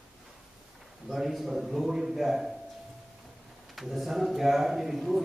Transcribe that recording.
But is for the glory of God, that the Son of God may be glorified.